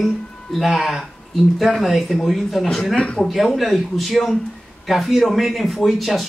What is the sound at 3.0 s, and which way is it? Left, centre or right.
Speech, left.